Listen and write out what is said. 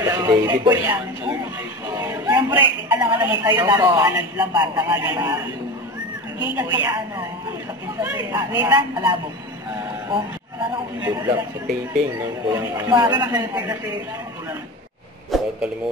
Si David, oh. Siyempre, alam ka naman sa'yo, dapat balance lang, bata ka, di ba? Cake at saka ano, Nathan, palabok. Oh, para uwi. Good luck sa taping ng Pulang Araw. Huwag kalimutan.